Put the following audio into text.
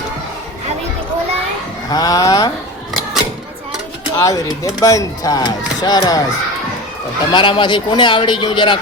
આવી રીતે ખોલાય. હા. પછી આવી રીતે. આવી રીતે બંધ થાય. સરસ. તો તમારામાંથી કોને આવડી ગયું જરા?